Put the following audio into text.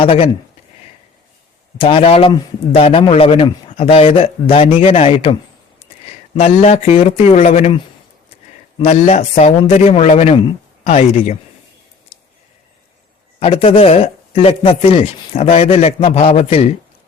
ജാതകൻ ധാരാളം ധനമുള്ളവനും, അതായത് ധനികനായിട്ടും നല്ല കീർത്തിയുള്ളവനും നല്ല സൗന്ദര്യമുള്ളവനും ആയിരിക്കും. അടുത്തത് ലഗ്നത്തിൽ, അതായത് ലഗ്നഭാവത്തിൽ